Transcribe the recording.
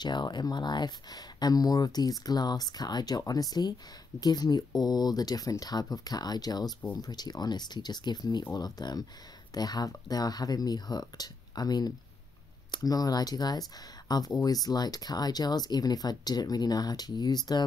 Gel in my life, and more of these glass cat eye gel. Honestly, give me all the different type of cat eye gels, Born Pretty. Honestly, just give me all of them. They are having me hooked. I mean, I'm not gonna lie to you guys, I've always liked cat eye gels, even if I didn't really know how to use them.